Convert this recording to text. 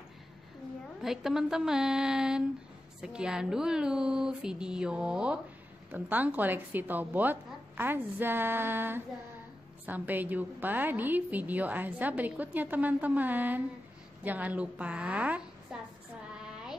Baik teman-teman, sekian dulu video tentang koleksi Tobot Azza. Sampai jumpa di video Azza berikutnya teman-teman. Jangan lupa subscribe.